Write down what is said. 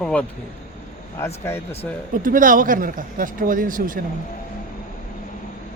प्रभावित होईल. आज काय तसं. पण तुम्ही दावा करणार का राष्ट्रवादी आणि शिवसेना म्हणून?